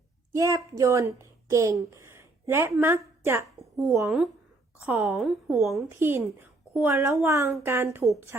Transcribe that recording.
แยบยลเก่ง และมักจะหวงของหวงถิ่น ควรระวังการถูกใช้